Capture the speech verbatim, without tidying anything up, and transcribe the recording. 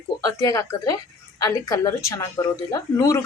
ಅತಿಯಾಗಿ ಹಾಕಿದ್ರೆ ಅಲ್ಲಿ ಕಲ್ಲರು ಚೆನ್ನಾಗಿ ಬರೋದಿಲ್ಲ. ನೂರು.